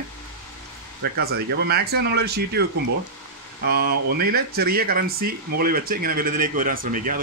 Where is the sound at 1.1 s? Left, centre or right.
Right.